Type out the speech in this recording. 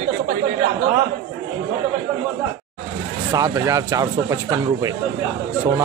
7,455 रुपये सोना।